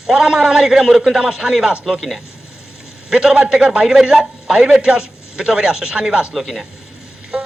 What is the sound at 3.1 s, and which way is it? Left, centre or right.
A man's voice, centre.